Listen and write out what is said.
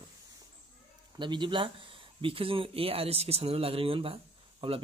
दा बिदिब्ला बेखौ जोङो ए आरो सिखौ साननानै लाग्रोगोन होनबा अब्ला।